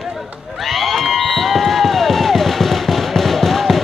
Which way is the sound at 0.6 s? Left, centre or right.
Centre.